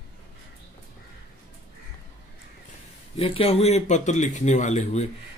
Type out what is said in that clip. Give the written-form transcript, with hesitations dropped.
यह क्या हुए? पत्र लिखने वाले हुए।